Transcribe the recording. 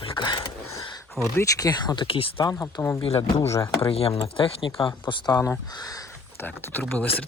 Водички, отакий стан автомобіля, дуже приємна техніка по стану. Так, тут робились.